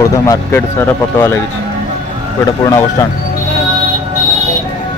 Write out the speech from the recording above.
Khordha market ସାରା ପତାକା ଲାଗିଛି। ଏଇଟା ପୁରୁଣା ବସଷ୍ଟାଣ୍ଡ।